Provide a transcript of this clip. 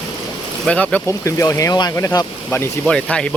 ไปครับเดี๋ยวผมขึ้นไปเอาแหมาวางก่อนนะครับบัดนี้สิบ่ได้ถ่ายให้เบิ่ง